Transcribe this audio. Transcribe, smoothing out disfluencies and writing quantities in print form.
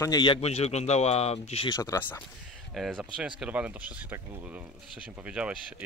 I jak będzie wyglądała dzisiejsza trasa? Zaproszenie skierowane do wszystkich, tak jak wcześniej powiedziałeś.